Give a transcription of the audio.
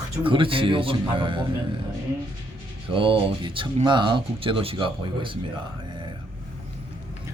중국 그렇지, 대륙을 바로 보면서. 예. 저기 청라 국제도시가 보이고 있습니다. 예.